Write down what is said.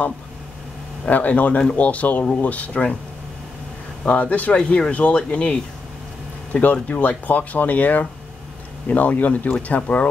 And then also a ruler string. This right here is all that you need to go to do like parks on the air. You know, you're going to do it temporarily.